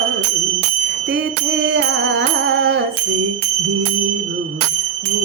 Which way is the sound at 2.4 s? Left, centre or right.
Right.